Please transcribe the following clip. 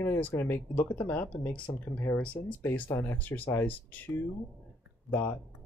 Is going to look at the map and make some comparisons based on exercise 2.